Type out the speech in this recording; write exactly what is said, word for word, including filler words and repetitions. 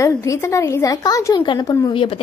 ரீசெண்டாக ரிலீஸ் ஆன காஞ்சோன் கண்ணப்பன் மூவியை பற்றி.